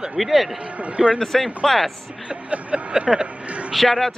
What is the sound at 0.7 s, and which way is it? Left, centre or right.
Speech, right.